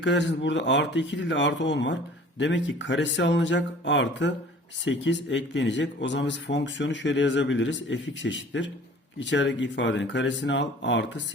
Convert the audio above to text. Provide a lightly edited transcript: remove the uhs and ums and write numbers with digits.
Dikkat ederseniz burada artı 2 değil de artı 10 var. Demek ki karesi alınacak, artı 8 eklenecek. O zaman biz fonksiyonu şöyle yazabiliriz. Fx eşittir. İçerideki ifadenin karesini al, artı.